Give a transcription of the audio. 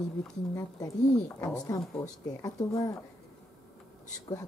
引きになったり、スタンプをして、あとは宿泊。